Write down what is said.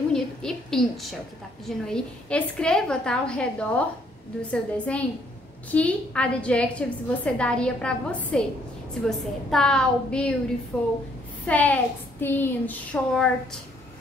Bonito e pinte, é o que tá pedindo aí. Escreva, tá, ao redor do seu desenho que adjectives você daria pra você. Se você é tall, beautiful, fat, thin, short.